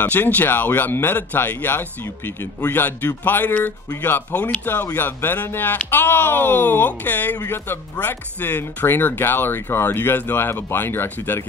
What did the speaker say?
Chinchou, we got Meditite. Yeah, I see you peeking. We got Dewpider, we got Ponyta, we got Venonat. Oh, okay. We got the Braixen Trainer Gallery card. You guys know I have a binder actually dedicated